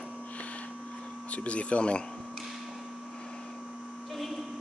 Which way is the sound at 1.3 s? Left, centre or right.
Left.